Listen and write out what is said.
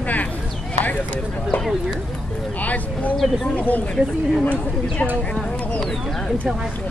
Mat, right? The whole year? Eyes forward, burn a hole in it. The season is until high school.